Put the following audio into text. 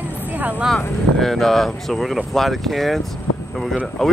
See how long. And so we're gonna fly to Cairns, and we're gonna.